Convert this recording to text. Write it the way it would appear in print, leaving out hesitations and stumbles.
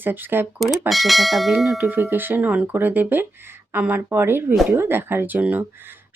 Subscribe করে পাশে থাকা bell notification on করে দেবে আমার পরের ভিডিও দেখার জন্য।